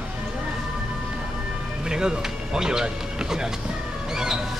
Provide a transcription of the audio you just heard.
你们两个朋友来，进来。